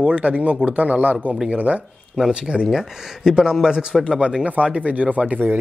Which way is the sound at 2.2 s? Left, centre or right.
Right.